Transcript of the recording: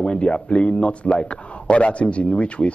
When they are playing, not like other teams in which we